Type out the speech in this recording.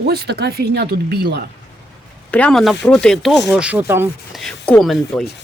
Ось така фігня тут біла. Прямо навпроти того, що там комен той.